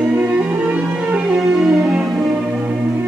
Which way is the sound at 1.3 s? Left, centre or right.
Centre.